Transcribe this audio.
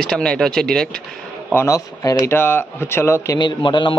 System না, এটা হচ্ছে direct on of. আর এটা হচ্ছে হলো কেমির মডেল নম্বর।